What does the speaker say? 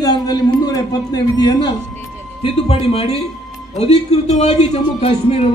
ಸಂವಿಧಾನದಲ್ಲಿ 370ನೇ ವಿಧಿಯನ್ನು ತಿದ್ದುಪಡಿ ಮಾಡಿ ಅಧಿಕೃತವಾಗಿ ಜಮ್ಮು ಕಾಶ್ಮೀರ.